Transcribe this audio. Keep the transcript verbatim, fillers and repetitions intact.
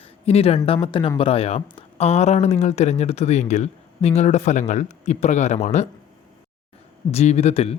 ഇനി രണ്ടാമത്തെ നമ്പറായ ആറാണ് നിങ്ങൾ തിരഞ്ഞെടുത്തത് എങ്കിൽ നിങ്ങളുടെ ഫലങ്ങൾ ഇപ്രകാരമാണ്. ജീവിതത്തിൽ.